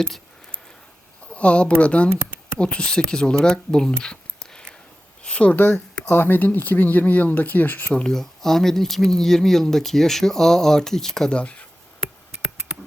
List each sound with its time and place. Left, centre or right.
1.3 s speech: centre
2.1 s a sound: right
2.6 s speech: centre
5.2 s a sound: centre
6.1 s speech: left; by 11.3 s centre
11.3 s speech: centre